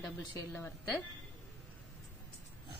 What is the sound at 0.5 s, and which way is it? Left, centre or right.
Speech, left.